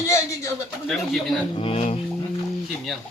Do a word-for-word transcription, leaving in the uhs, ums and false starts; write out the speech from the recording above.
แจ้งมึงชิมยังไง อืม ชิมยัง